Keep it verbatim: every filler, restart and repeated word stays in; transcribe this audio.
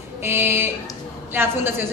Eh, la Fundación